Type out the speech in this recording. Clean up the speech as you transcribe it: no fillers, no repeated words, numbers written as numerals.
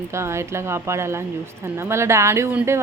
ఇంకా ఎట్లా కాపాడాలని చూస్తున్నా. వాళ్ళ డాడీ ఉంటే.